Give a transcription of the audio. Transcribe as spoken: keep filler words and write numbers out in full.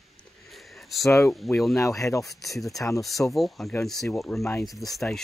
So we'll now head off to the town of Southwell and go and see what remains of the station.